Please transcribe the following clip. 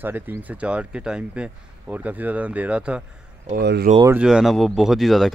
3:30 से 4 के टाइम पे, और काफ़ी ज़्यादा अंधेरा था और रोड जो है ना वो बहुत ही ज़्यादा।